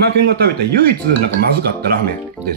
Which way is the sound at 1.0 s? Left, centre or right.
Right.